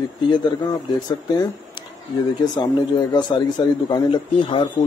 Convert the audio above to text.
दिखती है दरगाह, आप देख सकते हैं। ये देखिए सामने जो है सारी की सारी दुकानें लगती हैं, हार फूल।